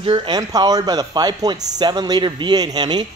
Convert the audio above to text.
And powered by the 5.7 liter V8 Hemi.